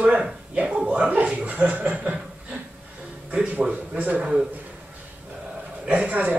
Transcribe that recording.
보면 얘 뭐하는 거야 지금 그렇게 보이죠. 그래서 그 레드카제.